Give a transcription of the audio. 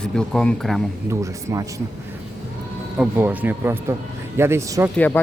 З білковим кремом. Дуже смачно. Обожнюю просто. Я десь йшов, то я бачу.